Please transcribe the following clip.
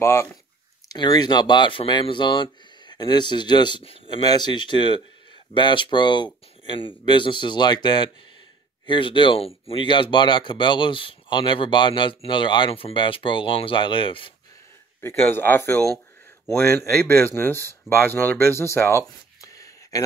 Bought. And the reason I buy it from Amazon, and this is just a message to BassPro and businesses like that. Here's the deal. When you guys bought out Cabela's, I'll never buy another item from BassPro as long as I live. Because I feel when a business buys another business out, and